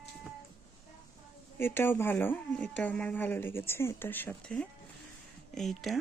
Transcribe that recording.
এটাও ভালো, এটাও আমার ভালো লেগেছে। এটার সাথে এইটা।